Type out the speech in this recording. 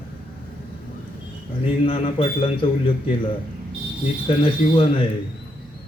आणि नाना पाटलांचा उल्लेख केला. मी इतका नशीबवान आहे.